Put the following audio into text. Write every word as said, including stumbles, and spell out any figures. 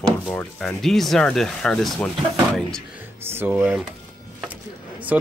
Board, and these are the hardest one to find. So um, so.